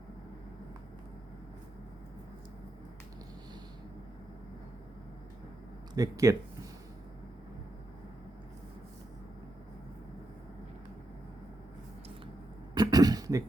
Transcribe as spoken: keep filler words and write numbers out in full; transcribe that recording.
เลขเจ็ด เลข